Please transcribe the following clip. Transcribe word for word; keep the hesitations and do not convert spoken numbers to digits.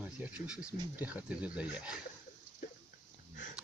Я чую, щось мені дихати не дає.